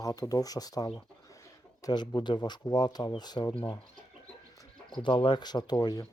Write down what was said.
Довша стала. Теж буде важкувато, але все одно. Куди легше тої.